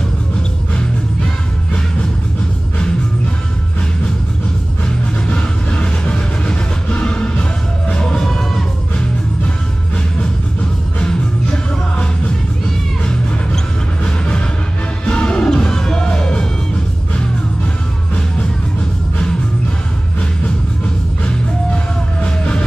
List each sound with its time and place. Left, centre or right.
0.4 s music: left
4.8 s vehicle: left
7.9 s music: centre
11.0 s music: left
22.2 s music: left